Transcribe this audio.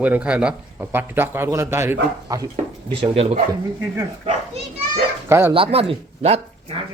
वरण खायला पाठी टाकायला डायरेक्ट अशी डिशंग द्यायला बघते. काय झालं? लात मारली लात.